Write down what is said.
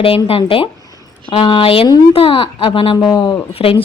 ఏంటంటే ఎంత మనము ఫ్రెండ్స్.